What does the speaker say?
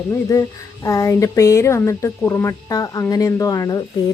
ഇത് ഇതിന്റെ പേര് വന്നിട്ട് കുറുമട്ട അങ്ങനെ എന്തോ ആണ് പേര്.